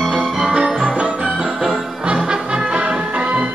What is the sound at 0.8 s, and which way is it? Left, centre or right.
Organ, right.